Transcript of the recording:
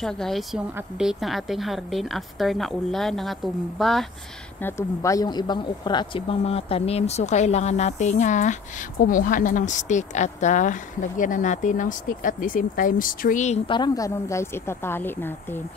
Siya guys, yung update ng ating hardin after na ulan, nangatumba, natumba yung ibang okra at ibang mga tanim. So kailangan natin kumuha na ng stick at lagyan na natin ng stick at the same time string. Parang ganun guys, itatali natin.